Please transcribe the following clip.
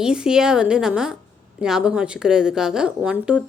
ஈஸியாக வந்து நம்ம ஞாபகம் வச்சுக்கிறதுக்காக 1 2.